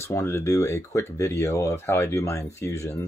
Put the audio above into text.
Just wanted to do a quick video of how I do my infusions.